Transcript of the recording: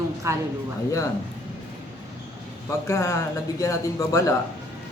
Kaluluwa. Ayan. Pagka nabigyan natin babala,